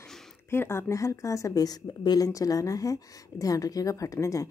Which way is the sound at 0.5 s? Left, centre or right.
Left.